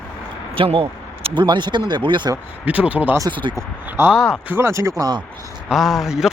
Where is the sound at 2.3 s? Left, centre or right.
Right.